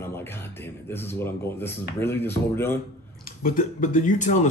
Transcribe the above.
I'm like, God damn it, this is what I'm going. This is really just what we're doing. But you telling the